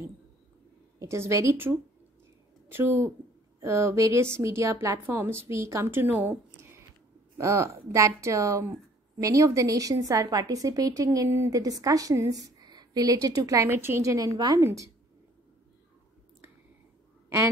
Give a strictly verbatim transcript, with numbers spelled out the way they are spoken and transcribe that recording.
It is very true. Through uh, various media platforms, we come to know uh, that um, many of the nations are participating in the discussions related to climate change and environment. And